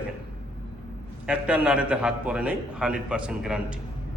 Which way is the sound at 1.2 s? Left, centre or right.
Centre.